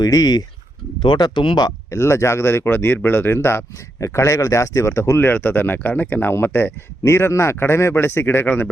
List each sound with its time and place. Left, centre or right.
0.0 s speech: left
1.1 s speech: left
1.9 s speech: left
5.2 s speech: left
7.0 s speech: left